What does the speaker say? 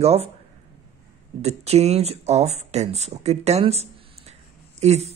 Of the change of tense. Okay, tense is